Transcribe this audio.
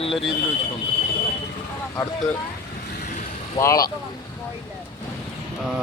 നല്ല രീതിയിൽ വെച്ചിട്ടുണ്ട്. അടുത്ത് വാള.